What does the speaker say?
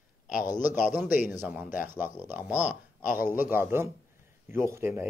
Ağıllı qadın da eyni zamanda əxlaqlıdır, amma ağıllı qadın yox deməyi.